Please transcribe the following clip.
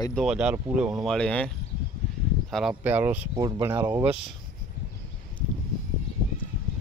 भाई 2000 पूरे होने वाले हैं, थारा प्यार और सपोर्ट बना रहो बस।